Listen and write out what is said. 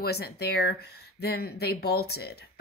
Wasn't there, then they bolted.